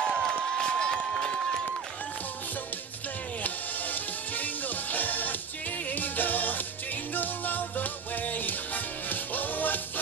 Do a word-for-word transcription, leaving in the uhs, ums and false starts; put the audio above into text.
Jingle, jingle, jingle all the way. Oh, what